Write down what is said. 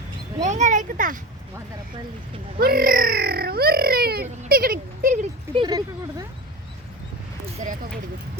నేను కూడా ఎక్కుతా. 100 రూపాయలు తీసుకున్నాడు. ఉర్ర్, ఉర్ర్, టికిడి, టికిడి, టికిడి. ఎక్కకూడదు. ఇద్దరు ఎక్కకూడదు.